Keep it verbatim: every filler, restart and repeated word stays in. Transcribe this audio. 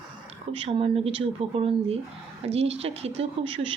খুব সামান্য কিছু উপকরণ দিয়ে, আর জিনিসটা খেতেও খুব সুস্বাদু।